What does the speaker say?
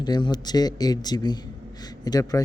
RAM হচ্ছে 8 GB. এটার price.